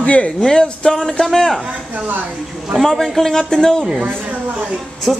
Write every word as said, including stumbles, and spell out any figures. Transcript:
Getting? Here's starting to come here. Come over and clean up the noodles.